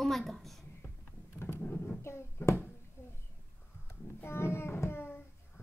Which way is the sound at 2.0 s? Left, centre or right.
Left.